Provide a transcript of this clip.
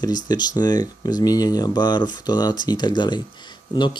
Charakterystycznych, zmieniania barw, tonacji itd.